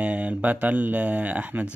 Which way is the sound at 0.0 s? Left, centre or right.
Centre.